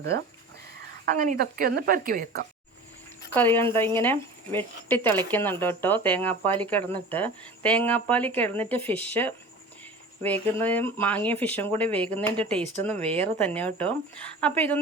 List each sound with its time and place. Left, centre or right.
1.0 s speech: right
3.3 s speech: centre